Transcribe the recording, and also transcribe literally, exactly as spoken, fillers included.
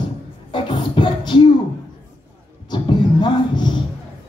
Expect you to be nice.